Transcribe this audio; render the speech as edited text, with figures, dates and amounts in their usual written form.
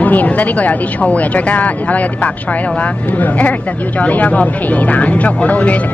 添，即係呢個有啲粗嘅，再加然後咧有啲白菜喺度啦。Eric 就叫咗呢一個皮蛋粥，我都好中意食。